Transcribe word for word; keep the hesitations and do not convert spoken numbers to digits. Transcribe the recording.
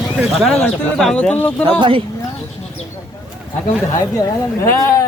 ভাই।